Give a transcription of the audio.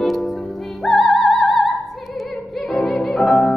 Zum Theater gehen.